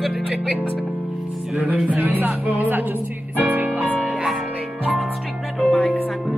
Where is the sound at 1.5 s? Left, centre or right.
Right.